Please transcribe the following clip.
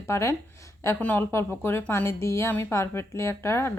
পারেন। এখন অল্প অল্প করে পানি দিয়ে আমি পারফেক্টলি একটা